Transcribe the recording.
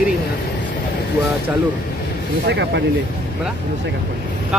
Kiri ini dua jalur. Selesai kapan ini? Berapa? Selesai kapan?